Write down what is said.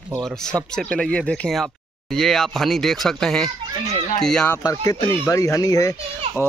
और सबसे पहले ये देखें आप, ये आप हनी देख सकते हैं कि यहाँ पर कितनी बड़ी हनी है। और।